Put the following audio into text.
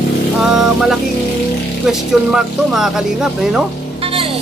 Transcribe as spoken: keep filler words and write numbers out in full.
Ah, malaking question mark to mga kalingap, eh, no?